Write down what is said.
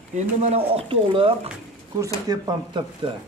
Endi mana oq to'g'liq ko'rsatyapman bitta-bitta.